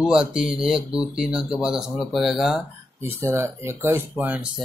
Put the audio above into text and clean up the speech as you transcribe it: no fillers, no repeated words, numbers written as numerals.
2 और 3, 1 2 3 अंक के बाद दशमलव पड़ेगा। इस तरह 21.